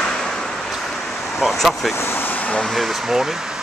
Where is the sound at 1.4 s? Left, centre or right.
Centre.